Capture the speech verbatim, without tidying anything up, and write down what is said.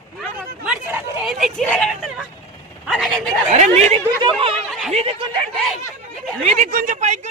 మనుషులకు ఏంది చీర కడతలేవా? అరే మీది గుంజమ్మా, మీది గుంజండి, మీది గుంజ పైకి.